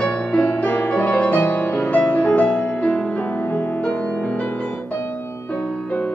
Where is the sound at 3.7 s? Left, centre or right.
Left.